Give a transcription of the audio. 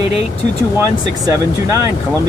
888-221-6729, Columbia.